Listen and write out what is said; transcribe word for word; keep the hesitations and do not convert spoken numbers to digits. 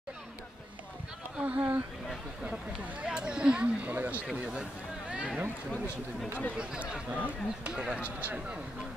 Aha. Kolega cztery jeden. siedemdziesiątej minucie. Kowalczyk trzy.